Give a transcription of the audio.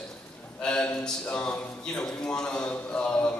And, you know, we want to